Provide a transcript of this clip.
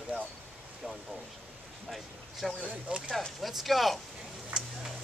Without going bald. Thank you. Okay, let's go.